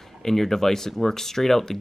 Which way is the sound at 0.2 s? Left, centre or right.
Centre.